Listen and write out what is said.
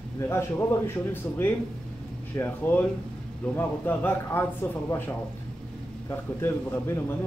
נראה שרוב הראשונים סוברים שיכול לומר אותה רק עד סוף 4 שעות. כך כותב רבינו מנוח.